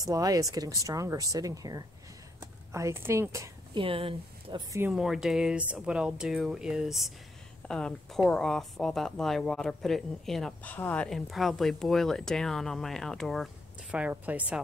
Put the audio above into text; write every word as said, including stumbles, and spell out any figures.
Lye is getting stronger sitting here. I think in a few more days what I'll do is um, pour off all that lye water, put it in, in a pot, and probably boil it down on my outdoor fireplace out.